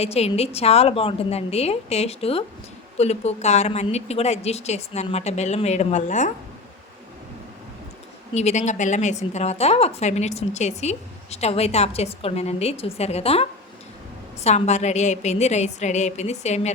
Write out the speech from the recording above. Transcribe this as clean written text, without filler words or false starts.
చేయండి, చాలా బాగుంటుందండి టేస్టు. పులుపు కారం అన్నిటిని కూడా అడ్జస్ట్ చేస్తుంది అనమాట బెల్లం వేయడం వల్ల. ఈ విధంగా బెల్లం వేసిన తర్వాత ఒక 5 మినిట్స్ ఉంచేసి స్టవ్ అయితే ఆఫ్ చేసుకోవడమేనండి. చూసారు కదా, సాంబార్ రెడీ అయిపోయింది, రైస్ రెడీ అయిపోయింది, సేమియా.